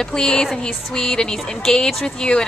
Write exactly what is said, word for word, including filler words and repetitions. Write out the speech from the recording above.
Please, and he's sweet, and he's engaged with you, and